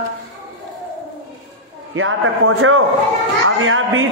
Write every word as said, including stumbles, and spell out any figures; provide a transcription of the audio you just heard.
यहां तक पहुंचे हो। अब यहां बीच।